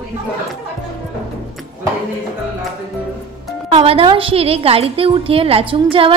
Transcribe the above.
খাওয়া দাওয়া সেরে গাড়িতে উঠে লাচুং যাওয়ার।